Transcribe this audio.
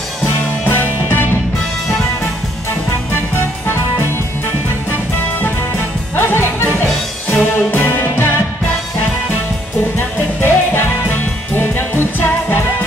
Vamos allá, ¿cómo dice? Soy una taza, una tetera, una cuchara.